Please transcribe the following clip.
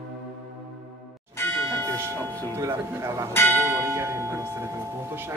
Időzítés tőlem elvárható módon, igen, én nagyon szeretem a pontosságot.